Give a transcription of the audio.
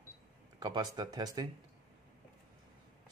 Capacitor testing.